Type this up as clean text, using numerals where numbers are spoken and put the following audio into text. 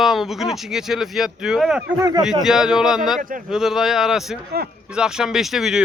Ama bugün için geçerli fiyat diyor. Evet, bugün geçerli. İhtiyacı olanlar Hıdır dayı arasın. Biz akşam 5'te video.